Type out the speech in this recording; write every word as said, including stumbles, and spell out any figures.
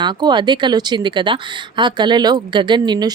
నాకు అదే కల వచ్చింది కదా, ఆ కలలో గగన్ నిన్ను.